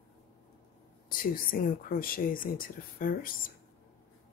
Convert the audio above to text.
2 single crochets into the first.